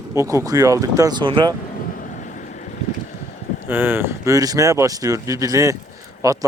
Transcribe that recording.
O kokuyu aldıktan sonra böğürüşmeye başlıyor. Birbirine.